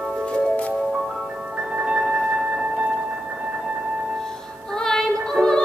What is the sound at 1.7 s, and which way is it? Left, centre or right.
Music, centre.